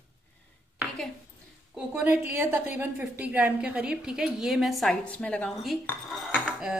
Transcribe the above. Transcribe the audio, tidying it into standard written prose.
ठीक है। कोकोनट लिया तकरीबन 50 ग्राम के करीब, ठीक है। ये मैं साइड्स में लगाऊंगी।